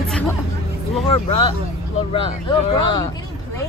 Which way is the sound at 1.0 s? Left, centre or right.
Centre.